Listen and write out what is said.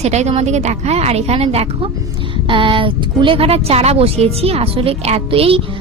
সেটাই তোমাদেরকে দেখায়। আর এখানে দেখো কুলেখাড়ার চারা বসিয়েছি। আসলে এত এই